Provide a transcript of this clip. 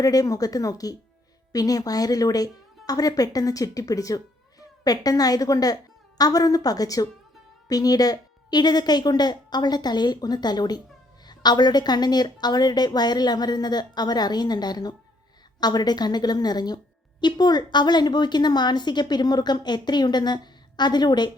അവരുടെ മുഖത്ത് നോക്കി. പിന്നെ വയറിലൂടെ അവരെ പെട്ടെന്ന് ചുറ്റിപ്പിടിച്ചു. പെട്ടെന്നായതുകൊണ്ട് അവർ ഒന്ന് പകച്ചു. പിന്നീട് ഇടത് കൈകൊണ്ട് അവളുടെ തലയിൽ ഒന്ന് തലോടി. അവളുടെ കണ്ണുനീർ അവളുടെ വയറിൽ അമരുന്നത് അവർ അറിയുന്നുണ്ടായിരുന്നു. അവരുടെ കണ്ണുകളും നിറഞ്ഞു. ഇപ്പോൾ അവൾ അനുഭവിക്കുന്ന മാനസിക പിരിമുറുക്കം എത്രയുണ്ടെന്ന് അതിലൂടെ.